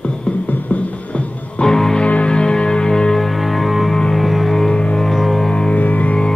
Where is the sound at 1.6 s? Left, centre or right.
Centre.